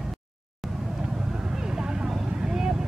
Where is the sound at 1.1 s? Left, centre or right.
Centre.